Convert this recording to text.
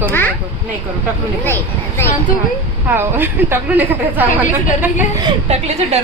करू, नाही करू, नाही करू, टकलू नाही करू. शांत हो गई. हो, टकलू नाही करायचं आम्हाला. टकले से डर रही है. टकले से डर.